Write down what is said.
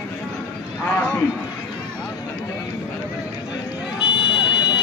Adi.